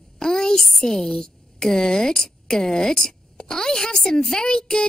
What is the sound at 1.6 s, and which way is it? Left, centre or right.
A woman's voice, left.